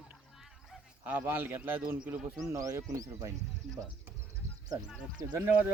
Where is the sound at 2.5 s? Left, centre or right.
Right.